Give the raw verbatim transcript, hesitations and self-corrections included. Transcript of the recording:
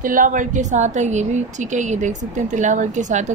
तिल्ला work के साथ है ये भी, ठीक है। ये देख सकते हैं तिल्ला वर्क के साथ है।